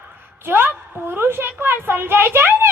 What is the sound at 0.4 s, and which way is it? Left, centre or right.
A woman's voice, right.